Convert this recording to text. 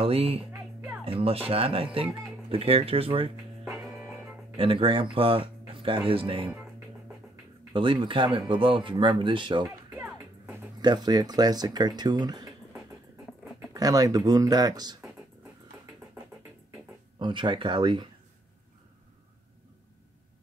Ali and LaShawn, I think the characters were. And the grandpa, I forgot his name. But leave a comment below if you remember this show. Definitely a classic cartoon. Kind of like the Boondocks. I'll try Kali.